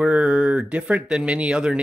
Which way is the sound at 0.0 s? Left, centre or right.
Centre.